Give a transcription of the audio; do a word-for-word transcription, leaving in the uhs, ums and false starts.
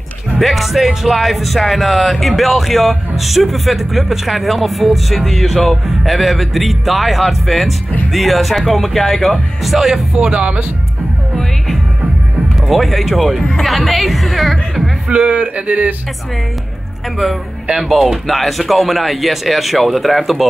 Backstage Live, we zijn uh, in België. Super vette club, het schijnt helemaal vol te zitten hier zo. En we hebben drie diehard fans die uh, zijn komen kijken. Stel je even voor, dames. Hoi. Hoi, heet je hoi? Ja, nee, Fleur. Fleur. Fleur en dit is? S W. En Bo. En Bo. Nou, en ze komen naar een Yes Air show, dat ruimt op Bo.